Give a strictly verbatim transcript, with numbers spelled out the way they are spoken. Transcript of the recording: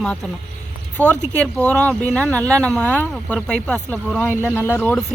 மாற்றணும். Fourth gear போகிறோம் அப்படின்னா நல்லா நம்ம ஒரு பைபாஸில் போகிறோம், இல்லை நல்லா ரோடு.